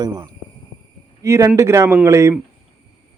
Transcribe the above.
ഈ രണ്ട് ഗ്രാമങ്ങളെയും.